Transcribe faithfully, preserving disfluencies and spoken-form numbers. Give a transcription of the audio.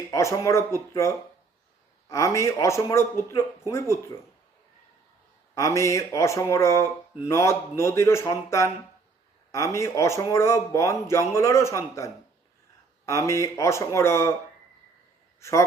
অসমৰ পুত্ৰ, আমি অসমৰ পুত্ৰ, ভূমিপুত্ৰ। আমি অসমৰ নদ নদীরও সন্তান, আমি অসমৰ বন জঙ্গলেরও সন্তান, আমি অসমৰ।